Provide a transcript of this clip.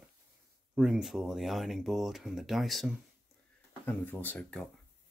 Room for the ironing board and the Dyson, and we've also got